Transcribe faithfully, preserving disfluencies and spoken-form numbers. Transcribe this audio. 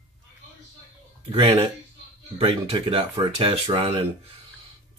Granted, Braden took it out for a test run, and